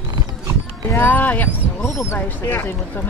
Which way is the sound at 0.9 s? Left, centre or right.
Left.